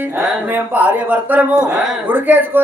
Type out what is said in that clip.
మేము భార్య భర్తలము ఉడికేసుకో.